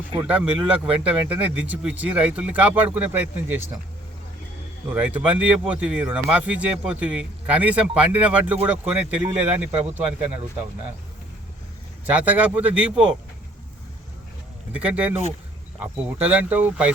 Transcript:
మిల్లులకు వెంటనే దించిపిచ్చి రైతుల్ని కాపాడుకునే ప్రయత్నం చేసినాం. నువ్వు రైతు బంద్ చేయపోతివి, రుణమాఫీ చేయపోతివి, కనీసం పండిన వడ్లు కూడా కొనే తెలివి లేదా నీ ప్రభుత్వానికి అని అడుగుతా ఉన్నా. చేత కాకపోతే దిగిపో. ఎందుకంటే నువ్వు అప్పు పుట్టదంటావు, పైసలు.